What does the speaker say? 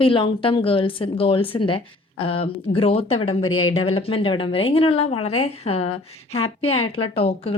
ഈ long term ഗോൾസിന്റെ growth എവിടം വരെയായി, ഡെവലപ്മെൻറ്റ് എവിടം വരെ, ഇങ്ങനെയുള്ള വളരെ ഹാപ്പി ആയിട്ടുള്ള ടോക്കുകൾ.